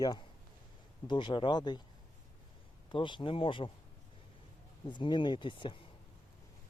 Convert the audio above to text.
Я дуже радий, тож не можу змінитися.